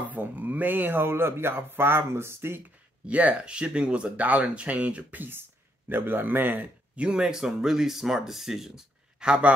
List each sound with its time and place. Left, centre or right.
0.0 s a man's voice: right
3.1 s a man's voice: right
7.1 s speech: centre
9.2 s speech: centre